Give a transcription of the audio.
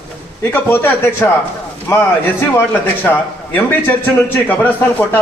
ఇకపోతే అధ్యక్ష, మా ఎస్సీ వార్డుల అధ్యక్ష, ఎంబీ చర్చి నుంచి కబ్రస్థాన్ కొట్టాల.